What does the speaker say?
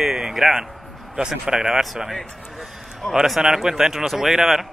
Graban, lo hacen para grabar solamente. Ahora se van a dar cuenta, dentro no se puede grabar.